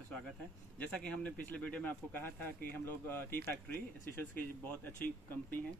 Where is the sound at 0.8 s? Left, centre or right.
Centre.